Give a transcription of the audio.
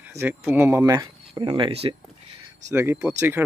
ꯍꯧꯖꯤꯛ ꯄꯨꯡꯃꯝ ꯃꯝꯃꯦ ꯑꯩꯈꯣꯏꯅ ꯂꯩꯔꯤꯁꯤ꯫ ꯁꯤꯗꯒꯤ ꯄꯣꯠ ꯆꯩ ꯈꯔ꯫